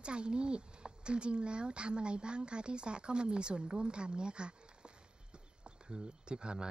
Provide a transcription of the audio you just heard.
ใจนี่จริง ๆ แล้วทำอะไรบ้างคะที่แซะเข้ามามีส่วนร่วมทำเนี่ยค่ะ คือที่ผ่านมา